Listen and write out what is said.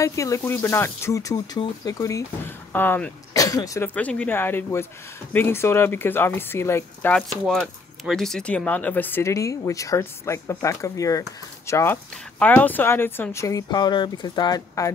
Like it liquidy, but not too, too, too liquidy. So the first ingredient I added was baking soda, because obviously like that's what reduces the amount of acidity, which hurts like the back of your jaw. I also added some chili powder because that adds